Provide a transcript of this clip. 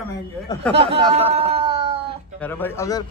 महंगे। अरे भाई अगर।